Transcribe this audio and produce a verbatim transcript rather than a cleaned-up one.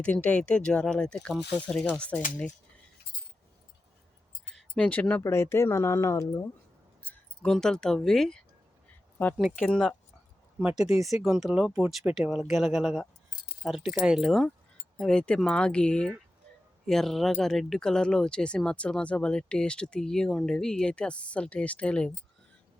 తింటే అయితే జ్వరాలు అయితే కంపల్సరీగా వస్తాయండి. మేము చిన్నప్పుడు అయితే మా నాన్న వాళ్ళు గుంతలు తవ్వి వాటిని కింద మట్టి తీసి గుంతల్లో పూడ్చిపెట్టేవాళ్ళు గెలగలగా. అరటికాయలు అవి అయితే మాగి ఎర్రగా రెడ్ కలర్లో వచ్చేసి మచ్చలు మచ్చలు భలే టేస్ట్ తీయగా ఉండేవి. ఇవి అయితే అస్సలు టేస్టే లేవు.